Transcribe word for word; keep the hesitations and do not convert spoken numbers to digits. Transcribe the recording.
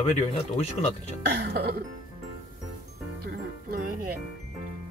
食べるようになって美味しくなってきちゃった。うん、おいしい。